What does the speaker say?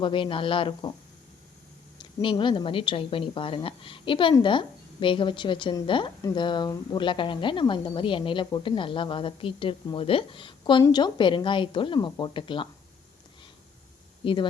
ரொம்பவே நல்லாயிருக்கும். நீங்களும் இந்த மாதிரி ட்ரை பண்ணி பாருங்கள். இப்போ இந்த வேக வச்சு வச்சிருந்த இந்த உருளைக்கிழங்கை நம்ம இந்த மாதிரி எண்ணெயில் போட்டு நல்லா வதக்கிட்டு இருக்கும்போது கொஞ்சம் பெருங்காயத்தூள் நம்ம போட்டுக்கலாம். இது.